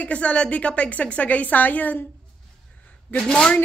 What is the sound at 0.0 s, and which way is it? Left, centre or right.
A woman's voice, left.